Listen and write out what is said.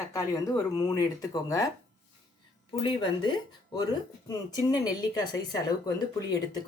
தக்காளி வந்து ஒரு 3 எடுத்துக்கோங்க. புளி வந்து ஒரு சின்ன நெல்லிக்காய் சைஸ் அளவுக்கு வந்து புளி எடுத்துக்கோங்க.